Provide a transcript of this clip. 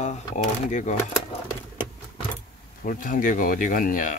한 개가, 볼트 한 개가 어디 갔냐.